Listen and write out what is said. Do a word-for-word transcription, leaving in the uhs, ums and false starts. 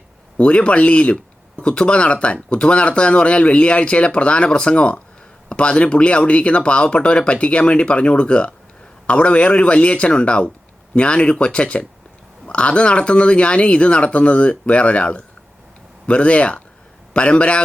ഒരു പള്ളിയിലും ഖുതുബ നടത്താൻ, ഖുതുബ നടത്തുക എന്ന് പറഞ്ഞാൽ വെള്ളിയാഴ്ചയിലെ പ്രധാന പ്രസംഗമാണ്. അപ്പോൾ അതിന് പുള്ളി അവിടെ ഇരിക്കുന്ന പാവപ്പെട്ടവരെ പറ്റിക്കാൻ വേണ്ടി പറഞ്ഞു കൊടുക്കുക. അവിടെ വേറൊരു വല്യച്ഛനുണ്ടാവും, ഞാനൊരു കൊച്ചച്ഛൻ. അത് നടത്തുന്നത് ഞാൻ, ഇത് നടത്തുന്നത് വേറൊരാൾ. വെറുതെയാ പരമ്പരാഗത.